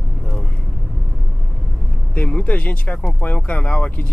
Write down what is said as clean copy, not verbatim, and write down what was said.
Não. Tem muita gente que acompanha o canal aqui de